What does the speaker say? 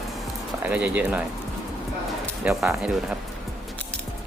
สายก็จะเยอะหน่อย เดี๋ยวผ่าให้ดูนะครับ